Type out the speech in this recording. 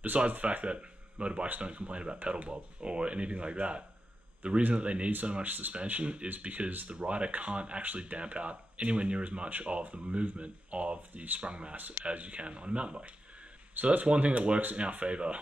Besides the fact that motorbikes don't complain about pedal bob or anything like that, the reason that they need so much suspension is because the rider can't actually damp out anywhere near as much of the movement of the sprung mass as you can on a mountain bike. So that's one thing that works in our favor.